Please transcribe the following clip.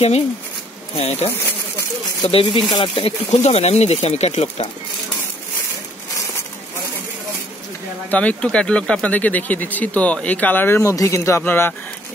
আমি, হ্যাঁ এটা তো বেবি পিঙ্ক কালারটা একটু খুলতে হবে না, এমনি দেখি আমি ক্যাটালগটা। তো আমি একটু ক্যাটালগটা আপনাদেরকে দেখিয়ে দিচ্ছি। তো এই কালারের মধ্যে কিন্তু আপনারা